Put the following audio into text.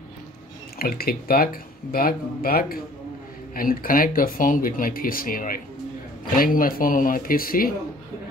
I'll click back, back, back, and connect the phone with my PC, right? Connecting my phone on my PC.